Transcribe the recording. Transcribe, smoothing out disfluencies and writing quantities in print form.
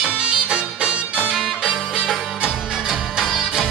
(no speech)